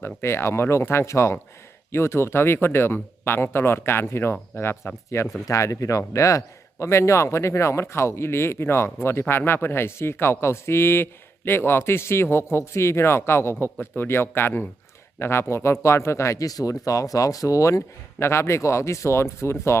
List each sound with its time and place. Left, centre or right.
0.0 s a man's voice: left